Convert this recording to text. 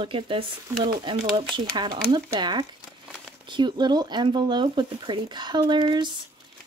Look at this little envelope she had on the back. Cute little envelope with the pretty colors.